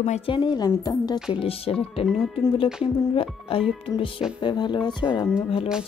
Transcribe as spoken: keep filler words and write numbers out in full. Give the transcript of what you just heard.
My channel. আমি তন্দ্রা, চলে এসেছি আর একটা নতুন ব্লগ নিয়ে। বন্ধুরা, I hope তোমরা সবাই ভালো আছো আর আমিও ভালো আছি।